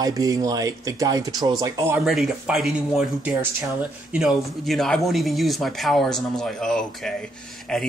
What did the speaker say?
Being like, the guy in control is like, oh, I'm ready to fight anyone who dares challenge, you know, I won't even use my powers. And I was like, oh, okay. And